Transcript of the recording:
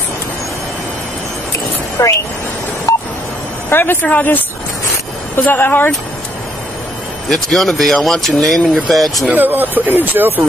Green. All right, Mr. Hodges. Was that that hard? It's gonna be. I want your name and your badge number. You know what? Put him in jail for.